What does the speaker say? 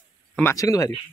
ମାଛ କିନ୍ତୁ ବାହାରିବେ।